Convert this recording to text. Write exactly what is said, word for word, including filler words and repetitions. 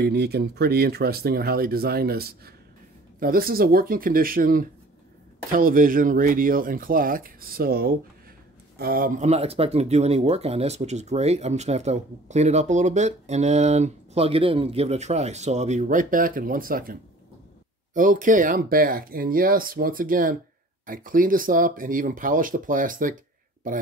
Unique and pretty interesting in how they designed this. Now this is a working condition television, radio, and clock. So um, I'm not expecting to do any work on this, which is great. I'm just gonna have to clean it up a little bit and then plug it in and give it a try. So I'll be right back in one second. Okay, I'm back. And yes, once again, I cleaned this up and even polished the plastic.